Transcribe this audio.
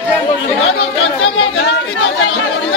Ya nos cansamos de los gritos de la autoridad.